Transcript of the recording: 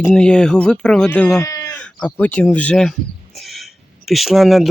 Ну, я його випроводила, а потім вже пішла на.